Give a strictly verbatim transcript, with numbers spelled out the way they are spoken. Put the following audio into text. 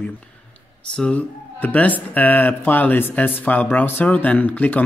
you. So the best uh, file is S file browser, then click on